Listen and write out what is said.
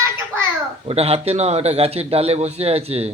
ওটা হাতে নয়, ওটা গাছের ডালে বসে আছে।